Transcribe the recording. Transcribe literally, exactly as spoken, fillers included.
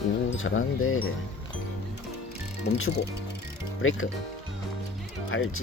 오, 잘하는데. 멈추고 브레이크. 발.